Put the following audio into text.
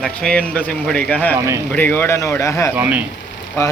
Lakshmi నృసింహుడిగా స్వామి. బుడిగోడనోడ. స్వామి.